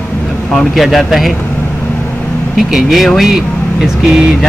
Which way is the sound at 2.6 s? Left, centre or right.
Centre.